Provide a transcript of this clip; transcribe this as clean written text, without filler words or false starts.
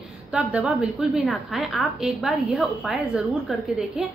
तो आप दवा बिल्कुल भी ना खाएं। आप एक बार यह उपाय ज़रूर करके देखें।